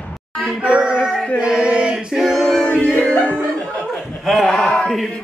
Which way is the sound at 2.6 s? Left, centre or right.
Centre.